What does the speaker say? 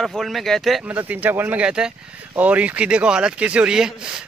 Fall में गए थे, मतलब 3-4 फॉल में गए थे, और इसकी देखो हालत कैसी हो रही है।